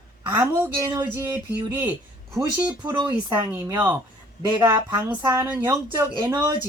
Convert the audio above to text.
암흑 에너지의 비율이 90% 이상이며 내가 방사하는 영적 에너지.